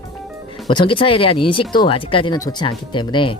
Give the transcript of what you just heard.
뭐 전기차에 대한 인식도 아직까지는 좋지 않기 때문에.